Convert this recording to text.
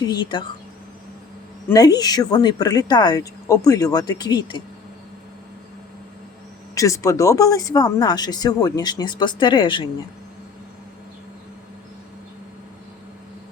Квітах. Навіщо вони прилітають опилювати квіти? Чи сподобалось вам наше сьогоднішнє спостереження?